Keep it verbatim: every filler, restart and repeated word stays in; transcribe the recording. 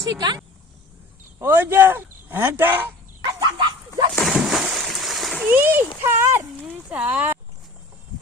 শিখান। ওই যে হেঁটে। ই স্যার। স্যার।